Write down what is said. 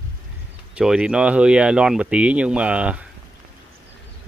Chồi thì nó hơi lon một tí nhưng mà.